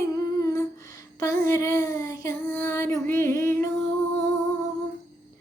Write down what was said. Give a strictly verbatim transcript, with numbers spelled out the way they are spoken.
പറയാനുള്ളൂ.